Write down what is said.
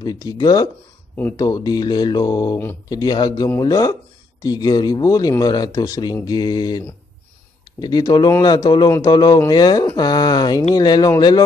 Untuk dilelong. Jadi harga mula RM3,500. Jadi tolonglah, tolong, tolong ya. Ha, ini lelong-lelong.